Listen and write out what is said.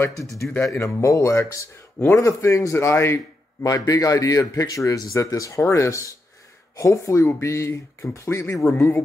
Elected to do that in a Molex. One of the things that my big idea and picture is that this harness hopefully will be completely removable.